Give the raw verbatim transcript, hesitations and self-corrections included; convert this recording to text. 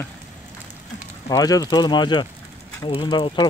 Ağaca tut oğlum, ağaca. Uzun da o tarafa.